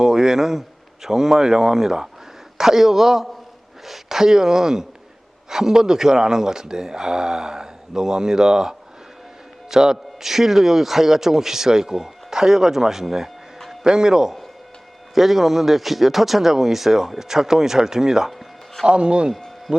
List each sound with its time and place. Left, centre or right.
0.0 s speech: centre
9.6 s a sound: centre
10.2 s speech: centre
15.1 s speech: centre
18.3 s music: centre
18.9 s a man's voice: right